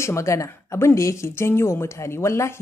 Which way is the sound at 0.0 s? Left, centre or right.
Left.